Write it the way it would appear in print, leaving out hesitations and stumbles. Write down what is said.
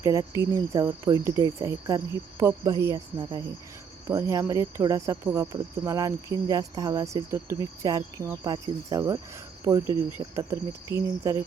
आपल्याला 3 इंचावर पॉईंट द्यायचा आहे, कारण ही पफ बाही असणार आहे. पण ह्यामध्ये थोडासा फुगा पडतो. तुम्हाला आणखीन जास्त हवा असेल तर तुम्ही 4 किंवा 5 इंचावर पॉईंट देऊ शकता. तर मी 3 इंचावर.